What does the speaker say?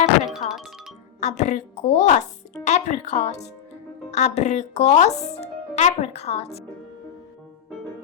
Apricot. Абрикос, apricot. Абрикос, apricot.